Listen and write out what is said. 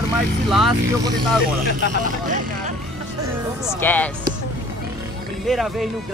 Mas se lasque, eu vou tentar agora. Esquece. Primeira vez no